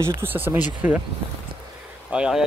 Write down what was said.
Tout ça, ça mange cru. Hein. Alors, il y a